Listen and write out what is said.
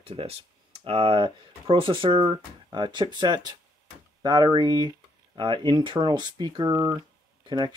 To this. Processor, chipset, battery, internal speaker connection.